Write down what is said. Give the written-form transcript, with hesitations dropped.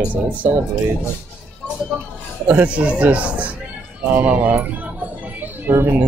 So let's celebrate. This is just, I don't know, man. Urban.